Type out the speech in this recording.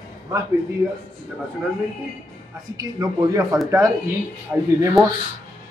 más vendidas internacionalmente, así que no podía faltar y ahí tenemos.